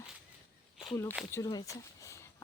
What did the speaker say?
ফুলও প্রচুর হয়েছে।